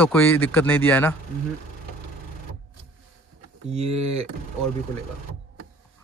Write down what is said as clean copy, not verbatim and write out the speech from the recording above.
तो कोई दिक्कत नहीं दिया है ना? ये और भी खुलेगा।